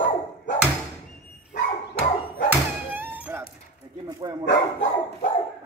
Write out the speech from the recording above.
Gracias. Aquí me puede morder.